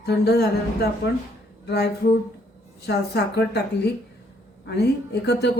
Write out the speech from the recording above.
थंड झाल्यानंतर आपण ड्रायफ्रूट, साखर टाकली आणि एकत्र.